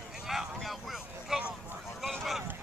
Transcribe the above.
And now, go. Go.